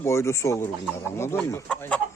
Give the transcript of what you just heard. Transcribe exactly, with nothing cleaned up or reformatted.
Boylusu olur bunlar, anladın mı? Aynen.